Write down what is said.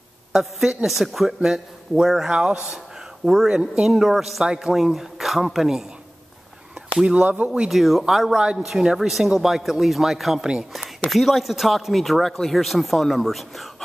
a fitness equipment warehouse. We're an indoor cycling company. We love what we do. I ride and tune every single bike that leaves my company. If you'd like to talk to me directly, here's some phone numbers.